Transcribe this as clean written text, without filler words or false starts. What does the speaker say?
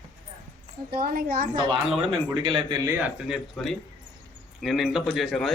ఇంత వానలో కూడా మేము గుడికి అయితే వెళ్ళి అర్చన చేయించుకొని నిన్న ఇంట్లో పూజ చేసాము.